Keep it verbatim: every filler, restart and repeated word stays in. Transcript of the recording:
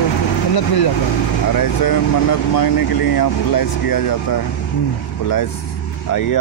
मन्नत मिल जाता है। और ऐसे मन्नत मांगने के लिए यहाँ फुलाइश किया जाता है। फुलाइश आइए।